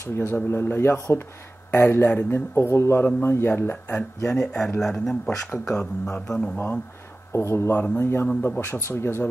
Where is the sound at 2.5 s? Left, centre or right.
Left.